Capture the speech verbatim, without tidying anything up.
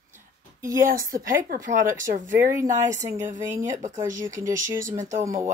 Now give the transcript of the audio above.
Yes, the paper products are very nice and convenient because you can just use them and throw them away.